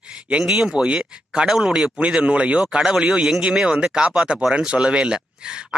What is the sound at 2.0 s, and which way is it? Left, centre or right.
Speech, right.